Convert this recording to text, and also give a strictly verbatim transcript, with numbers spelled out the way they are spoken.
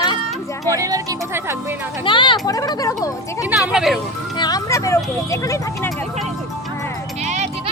পরের বার কি কোথায় থাকবে না থাকবে? না, পরে পরে বেরোবো যেখানে। কিন্তু আমরা বেরোবো। হ্যাঁ, আমরা বেরোবো, যেখানেই থাকি না কেন। হ্যাঁ।